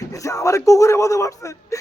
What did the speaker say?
আমার কুকুরের মতো মারছে।